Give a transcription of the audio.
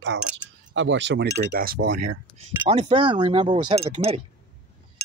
Palace. I've watched so many great basketball in here. Arnie Farron, remember, was head of the committee.